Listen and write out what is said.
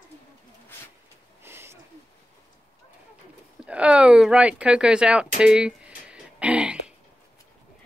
Oh, right, Coco's out too.